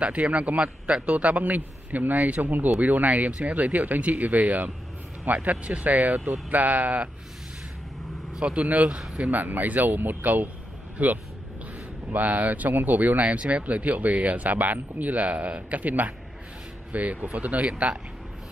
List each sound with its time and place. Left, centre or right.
0.0 s speech: right
8.4 s speech: right